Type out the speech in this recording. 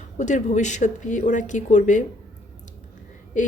ওদের ভবিষ্যৎ কী, ওরা কী করবে। এই।